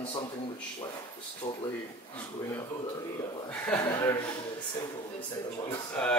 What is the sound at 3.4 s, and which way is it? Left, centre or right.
Speech, centre.